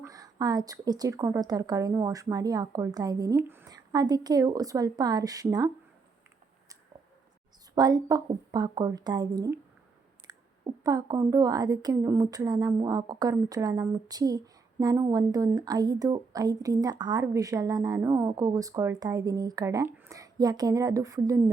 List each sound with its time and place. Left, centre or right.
0.0 s a woman's voice: centre
7.8 s a woman's voice: centre